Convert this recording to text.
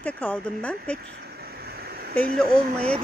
Kaldım ben. Pek belli olmayabilir.